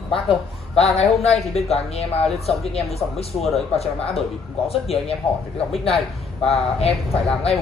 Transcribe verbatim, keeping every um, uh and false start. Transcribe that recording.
Bát thôi. Và ngày hôm nay thì bên cửa hàng anh em lên sóng cho anh em với dòng mic Shure đấy ba trăm mã, bởi vì cũng có rất nhiều anh em hỏi về cái dòng mic này và em cũng phải làm ngay.